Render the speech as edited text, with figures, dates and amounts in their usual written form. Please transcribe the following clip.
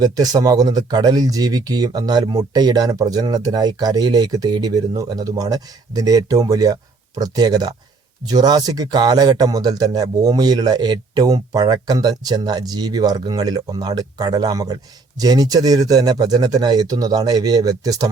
വ്യത്യസ്തമാകുന്നത് കടലിൽ ജീവിക്കുകയും എന്നാൽ മുട്ടയിടാൻ പ്രജനനത്തിനായി കരയിലേക്ക് തേടി വരുന്നു എന്നതുമാണ് ഇതിന്റെ ഏറ്റവും വലിയ പ്രത്യേകത. ജുറാസിക് കാലഘട്ടം മുതൽ തന്നെ ഭൂമിയിലുള്ള ഏറ്റവും പഴക്കം ചെന്ന ജീവിവർഗങ്ങളിൽ ഒന്നാണ് കടലാമകൾ. ജനിച്ച തീരത്ത് തന്നെ പ്രജനനത്തിനായി എത്തുന്നതാണ് ഇവയെ വ്യത്യസ്തമാക്കുന്നത്.